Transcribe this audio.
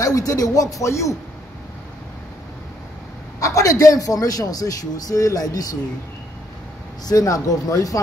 We take dey work for you. I come dey get information say show say like this o, say na Governor Ifeanyi.